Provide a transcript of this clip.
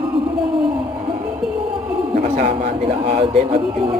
Nakasama nila Alden at Julia.